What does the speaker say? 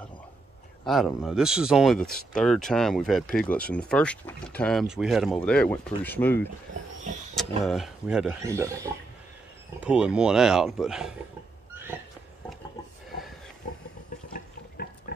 I don't know. This is only the third time we've had piglets, and the first times we had them over there, it went pretty smooth. We had to end up pulling one out, but.